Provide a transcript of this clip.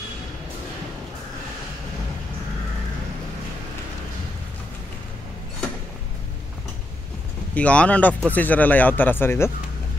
ಈಗ on and of procedure ಎಲ್ಲ ಯಾವ ಥರ ಸರ್ ಇದು?